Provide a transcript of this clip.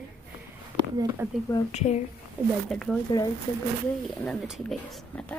And then a big round chair, and then the toy that I said go away, and then the TV is my dad.